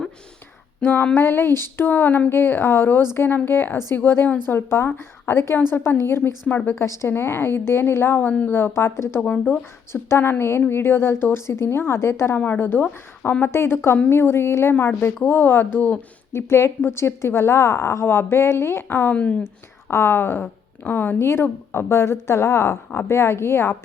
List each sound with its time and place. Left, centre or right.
0.8 s a sound: left
1.1 s a woman's voice: left
5.5 s a woman's voice: left
8.3 s speech: left
8.5 s a woman's voice: left
9.2 s speech: left
9.9 s a woman's voice: left
16.3 s a woman's voice: left
19.1 s speech: left
19.9 s a woman's voice: left